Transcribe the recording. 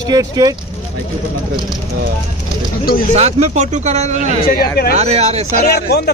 Straight straight. साथ में photo करा रहा। अरे अरे सर।